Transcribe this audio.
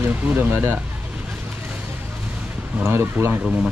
Jam 10 udah nggak ada. Orangnya udah pulang ke rumah.